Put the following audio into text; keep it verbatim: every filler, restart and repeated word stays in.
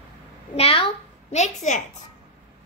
Now mix it.